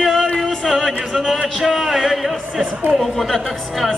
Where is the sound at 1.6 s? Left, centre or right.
Centre.